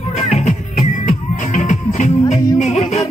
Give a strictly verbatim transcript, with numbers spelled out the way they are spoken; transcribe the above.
जो।